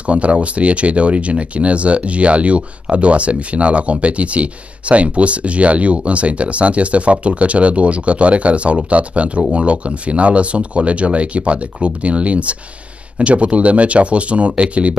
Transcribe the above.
Contra austriecei de origine chineză Jia Liu, a doua semifinală a competiției. S-a impus Jia Liu, însă interesant este faptul că cele două jucătoare care s-au luptat pentru un loc în finală sunt colege la echipa de club din Linz. Începutul de meci a fost unul echilibrat.